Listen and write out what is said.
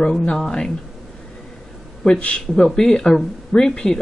Row 9, which will be a repeat